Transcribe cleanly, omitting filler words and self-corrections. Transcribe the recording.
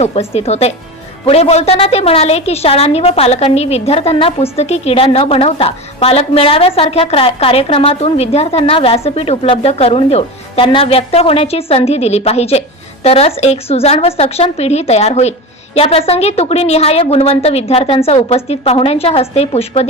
उपस्थित होते. पुढे बोलताना ते म्हणाले की शाळांनी व पालकांनी विद्यार्थ्यांना पुस्तकी किडा न बनवता पालक मेळाव्यासारख्या कार्यक्रमातून विद्यार्थ्यांना व्यासपीठ उपलब्ध करून देऊन त्यांना व्यक्त होण्याची संधी दिली पाहिजे, तरच एक सुजाण व सक्षम पिढी तयार होईल. या प्रसंगी तुकडी निहाय गुणवंत विद्यार्थ्यांचा उपस्थित पाहुण्यांच्या हस्ते पुष्प.